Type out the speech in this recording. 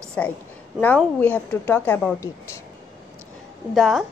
Side. Now we have to talk about it. The